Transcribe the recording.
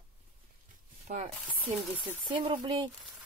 По 77 рублей.